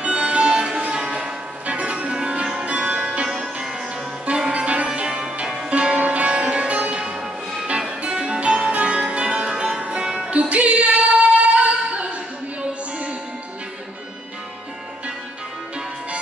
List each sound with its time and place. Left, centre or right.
0.0 s music: right
4.4 s music: right
7.0 s music: right
10.3 s music: right
11.5 s singing: right